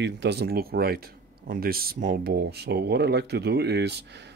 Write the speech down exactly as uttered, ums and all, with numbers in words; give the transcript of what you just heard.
It doesn't look right on this small bowl. So what I like to do is